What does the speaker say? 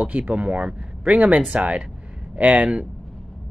Keep them warm. Bring them inside. And